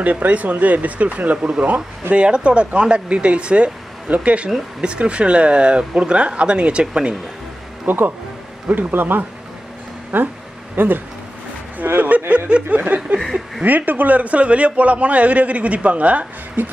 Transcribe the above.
Price வந்து டிஸ்கிரிப்ஷனில் கொடுக்குறோம். இந்த இடத்தோட contact details, location டிஸ்கிரிப்ஷனில் கொடுக்குறேன், அதை நீங்கள் செக் பண்ணிக்கங்க. கொக்கோ வீட்டுக்கு போகலாமா? ஆ எழுந்துரு. வீட்டுக்குள்ளே இருக்க சொல்ல வெளியே போகலாமான்னா எகிரி எகிரி குதிப்பாங்க. இப்போ.